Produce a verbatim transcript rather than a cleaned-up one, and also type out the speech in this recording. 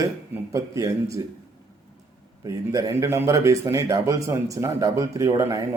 முப்பத்தி அஞ்சு. இப்போ இந்த ரெண்டு நம்பரை பேஸ் பண்ணி டபுள்ஸ் வந்துச்சுன்னா டபுள் த்ரீயோட நைன்.